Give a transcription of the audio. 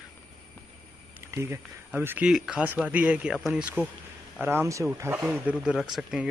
ठीक है। अब इसकी खास बात यह है कि अपन इसको आराम से उठा के इधर उधर रख सकते हैं।